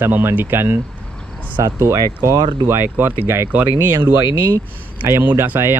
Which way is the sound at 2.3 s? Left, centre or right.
Right.